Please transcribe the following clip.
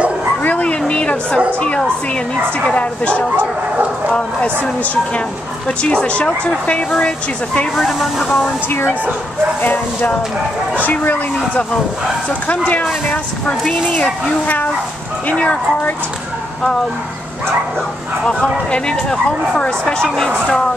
Really in need of some TLC and needs to get out of the shelter as soon as she can. But she's a shelter favorite. She's a favorite among the volunteers, and she really needs a home. So come down and ask for Beanie if you have in your heart a home for a special needs dog.